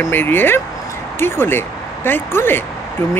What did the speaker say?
মেৰিয়ে কি ক'লে? তাইক ক'লে, তুমি।